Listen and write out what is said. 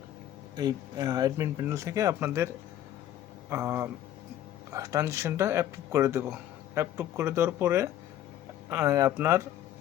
এই admin panel থেকে আপনাদের ট্রানজেকশনটা অ্যাপ্রুভ করে দেব। অ্যাপ্রুভ করে দেওয়ার পরে আপনার